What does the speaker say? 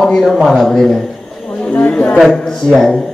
Di no malah beri ni. Kecian.